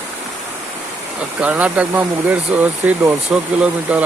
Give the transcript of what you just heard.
કર્ણાટકમાં મુરુડેશ્વરથી 150 કિલોમીટર.